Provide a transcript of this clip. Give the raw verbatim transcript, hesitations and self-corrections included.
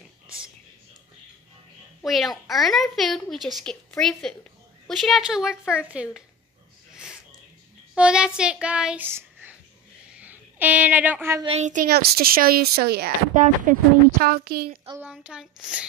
We don't earn our food, we just get free food. We should actually work for our food. Well, that's it, guys. And I don't have anything else to show you, so yeah. That's just me talking a long time.